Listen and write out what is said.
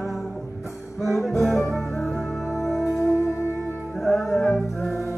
Boom, boom. Da, da, da.